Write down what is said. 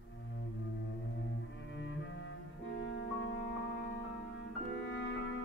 (no speech)